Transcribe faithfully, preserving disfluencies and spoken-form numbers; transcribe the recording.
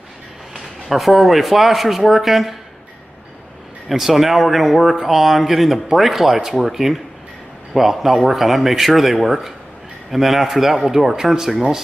Our four-way flasher's working. And so now we're gonna work on getting the brake lights working. Well, not work on it, make sure they work. And then after that, we'll do our turn signals.